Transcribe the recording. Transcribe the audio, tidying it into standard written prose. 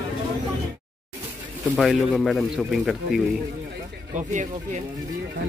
तो भाई लोग मैडम शॉपिंग करती हुई। कॉफ़ी है, कॉफ़ी है।